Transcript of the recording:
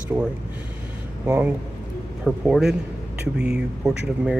Story. Long purported to be portrait of Mary.